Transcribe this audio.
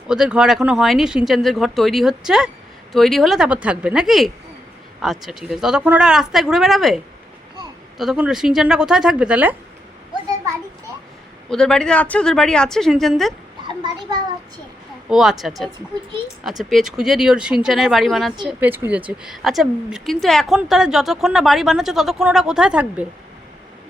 ওদের ঘর এখনো হয়নি, সিনচ্যানদের ঘর তৈরি হচ্ছে, তৈরি হলে তারপর থাকবে নাকি? আচ্ছা ঠিক আছে, ততক্ষণ ওরা রাস্তায় ঘুরে বেড়াবে? ততক্ষণ সিনচ্যানরা কোথায় থাকবে তাহলে? ওদের বাড়িতে। ওদের বাড়িতে আছে, ওদের বাড়ি আছে সিনচ্যানদের? বাড়ি বানাচ্ছে। ও আচ্ছা আচ্ছা আচ্ছা। খুঁজি। আচ্ছা, পেজ খুঁজে রিওর সিনচ্যানের বাড়ি বানাচ্ছে, পেজ খুঁজেছে। আচ্ছা, কিন্তু এখন তারা যতক্ষণ না বাড়ি বানাচ্ছে ততক্ষণ ওরা কোথায় থাকবে?